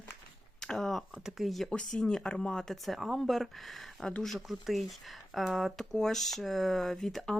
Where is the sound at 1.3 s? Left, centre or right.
Centre.